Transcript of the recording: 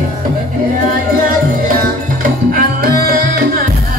(no speech)